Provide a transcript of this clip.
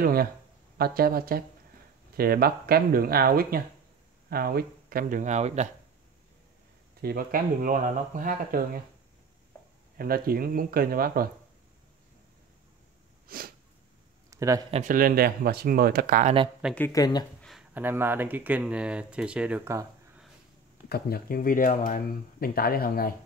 Luôn nha. Bass chép, bass chép. Thì bác kém đường AUX nha. AUX, kém đường AUX đây. Thì bác kém đường loa là nó cũng hát hết trơn nha. Em đã chuyển 4 kênh cho bác rồi. Thì đây em sẽ lên đèn và xin mời tất cả anh em đăng ký kênh nha. Anh em đăng ký kênh thì sẽ được cập nhật những video mà em đăng tải lên hàng ngày.